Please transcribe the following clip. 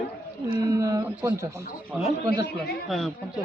50 50 plus. হ্যাঁ, 50।